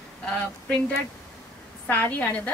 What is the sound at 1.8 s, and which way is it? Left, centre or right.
Speech, left.